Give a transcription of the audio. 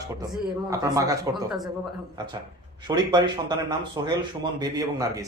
করতো? জি। আপনার মা কাজ করতো? আচ্ছা, শরিক বাড়ির সন্তানের নাম সোহেল, সুমন, বেবি এবং নার্গিস।